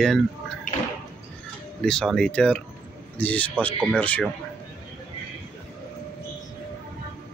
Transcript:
Les sanitaires, les espaces commerciaux.